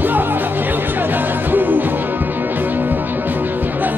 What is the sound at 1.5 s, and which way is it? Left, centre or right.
Music, right.